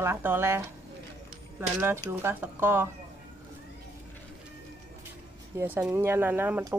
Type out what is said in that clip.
Tolah-toleh. Nana dilungkas teko. Biasanya Nana metu.